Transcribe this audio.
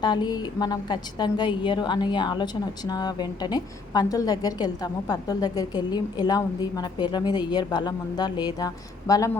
మనం ఖచ్చితంగా ఇయ్యరు అనే ఆలోచన వచ్చిన వెంటనే పంతులు దగ్గరికి వెళ్తాము. పంతుల దగ్గరికి వెళ్ళి ఎలా ఉంది మన పేర్ల మీద ఇయర్ బలం ఉందా లేదా, బలం.